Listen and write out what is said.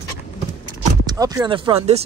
Up here on the front, this